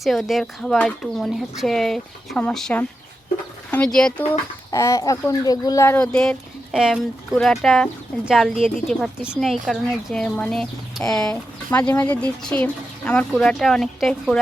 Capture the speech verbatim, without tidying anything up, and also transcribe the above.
ওদের খাবার একটু মনে হচ্ছে সমস্যা। আমি যেহেতু এখন রেগুলার ওদের কুড়াটা জাল দিয়ে দিতে পারতেছি না, এই কারণে যে মানে মাঝে মাঝে দিচ্ছি। আমার কুড়াটা অনেকটাই।